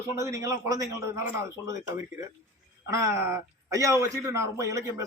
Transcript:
சொன்னது நீங்கள்லாம் குழந்தைங்கன்றதுனால நான் அதை சொல்வதை தவிர்க்கிறேன். ஆனால் ஐயாவை வச்சுக்கிட்டு நான் ரொம்ப இலக்கியம் பேச.